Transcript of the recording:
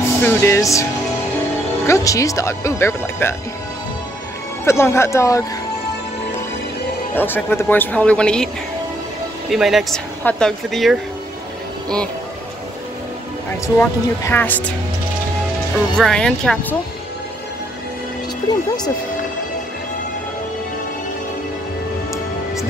Food is. Grilled cheese dog. Ooh, Bear would like that. Footlong hot dog. That looks like what the boys would probably want to eat. Be my next hot dog for the year. Alright, so we're walking here past Orion Capsule, which is pretty impressive. So